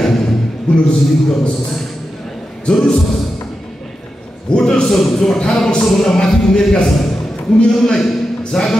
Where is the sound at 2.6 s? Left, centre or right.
Left.